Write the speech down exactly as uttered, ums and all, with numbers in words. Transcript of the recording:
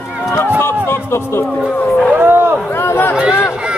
Stop, stop, stop, stop, stop.